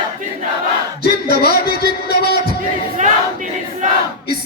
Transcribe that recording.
জিন্দাবাদ, জিন্দাবাদ।